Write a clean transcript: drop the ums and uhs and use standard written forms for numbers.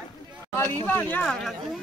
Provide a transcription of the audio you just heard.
Ali imam ja, razumiješ?